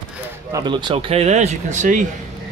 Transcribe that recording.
That bit looks okay there, as you can see.